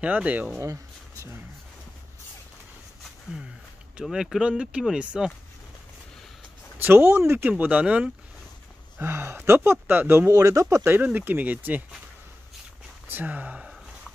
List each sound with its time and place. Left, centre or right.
0.0 s speech: centre
4.0 s speech: centre
6.8 s speech: right
8.9 s speech: right
10.3 s speech: right
11.1 s speech: right
13.1 s speech: right